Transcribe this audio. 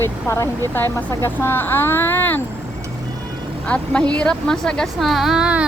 Para hindi tayo masagasaan. At mahirap masagasaan.